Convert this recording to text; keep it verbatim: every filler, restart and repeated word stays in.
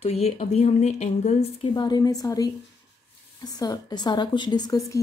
तो ये अभी हमने एंगल्स के बारे में सारी सारा कुछ डिस्कस किया।